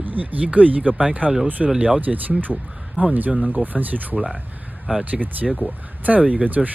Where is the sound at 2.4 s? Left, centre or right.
Right.